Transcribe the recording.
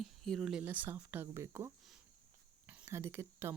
ಈರುಳ್ಳಿ ಎಲ್ಲ ಸಾಫ್ಟ್ ಆಗಬೇಕು. ಅದಕ್ಕೆ.